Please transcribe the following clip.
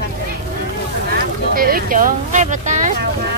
Thì ước chọn ngay bà ta.